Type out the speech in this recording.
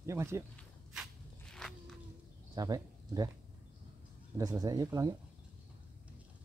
Yuk maju yuk. Capek, udah. Udah selesai, yuk pulang yuk.